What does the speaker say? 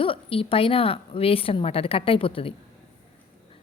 ఈ పైన వేస్ట్ అనమాట, అది కట్ అయిపోతుంది.